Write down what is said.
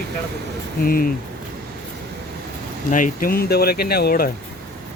നൈറ്റും ഇതേപോലെയൊക്കെ തന്നെ അവിടെ.